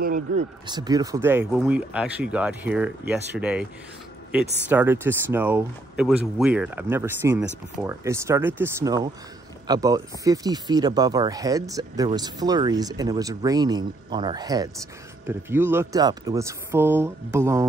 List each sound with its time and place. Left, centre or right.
0.0 s speech: right
0.7 s speech: centre
4.6 s speech: centre